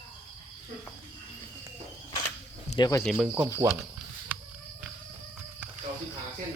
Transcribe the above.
เดี๋ยวค่อยสิเบิ่งความกว้าง 95 เส้น